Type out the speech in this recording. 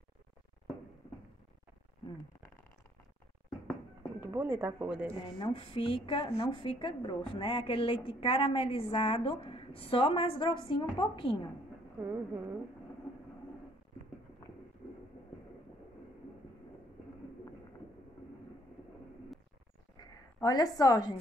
Muito bonita a cor dele. É, não fica grosso, né? Aquele leite caramelizado, só mais grossinho um pouquinho. Olha só, gente.